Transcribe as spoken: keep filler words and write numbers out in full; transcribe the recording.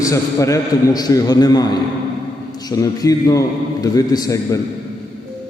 Вперед, тому що його немає, що необхідно дивитися якби.